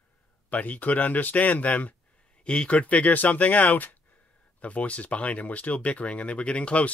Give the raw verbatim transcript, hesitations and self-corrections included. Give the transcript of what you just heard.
But he could understand them. He could figure something out. The voices behind him were still bickering, and they were getting closer.